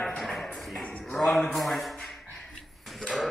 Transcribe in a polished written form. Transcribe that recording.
Right in the groin.